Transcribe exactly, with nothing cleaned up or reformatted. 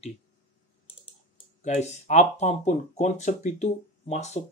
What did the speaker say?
Guys, apapun konsep itu masuk.